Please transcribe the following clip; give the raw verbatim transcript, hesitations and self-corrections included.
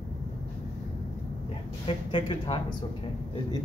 Yeah, take, take your time. It's okay. It, it.